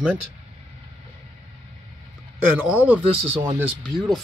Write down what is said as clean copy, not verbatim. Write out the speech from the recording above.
And all of this is on this beautiful